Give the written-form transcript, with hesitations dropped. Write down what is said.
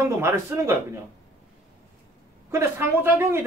말을 쓰는 거야, 그냥. 근데 상호작용이.